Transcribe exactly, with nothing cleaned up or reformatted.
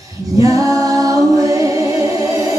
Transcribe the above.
Yahweh.